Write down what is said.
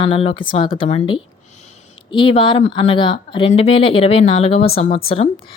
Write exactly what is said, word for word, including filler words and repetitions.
ఛానల్లోకి స్వాగతం అండి. ఈ వారం అనగా రెండు వేల ఇరవై నాలుగవ సంవత్సరం.